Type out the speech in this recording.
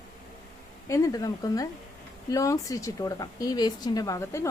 എന്നിട്ട് നമുക്കൊന്ന് long stitch ഇട്ട് കൊടുക്കാം. ഈ വേസ്റ്റിന്റെ ഭാഗത്ത്.